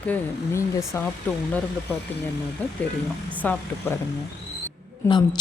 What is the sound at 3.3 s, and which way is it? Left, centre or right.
Speech, centre.